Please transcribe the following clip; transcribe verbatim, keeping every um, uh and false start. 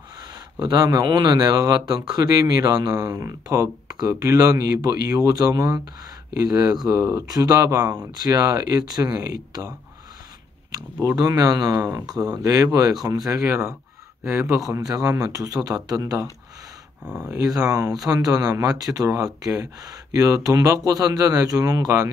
그 다음에 오늘 내가 갔던 크림이라는 펍, 그 빌런 이 호점은 이제 그 주다방 지하 일 층에 있다. 모르면은 그 네이버에 검색해라. 네이버 검색하면 주소 다 뜬다. 어, 이상 선전은 마치도록 할게. 이거 돈 받고 선전해 주는 거 아니?